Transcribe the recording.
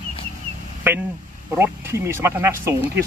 เป็นรถที่มีสมรรถนะสูงที่